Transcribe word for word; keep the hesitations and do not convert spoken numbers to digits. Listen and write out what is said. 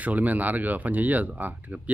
手里面拿着个番茄叶子啊，这个。